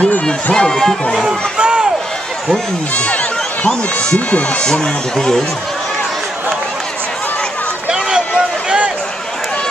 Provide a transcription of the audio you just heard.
Recover the kickoff. Horton's Comets defense running on the field.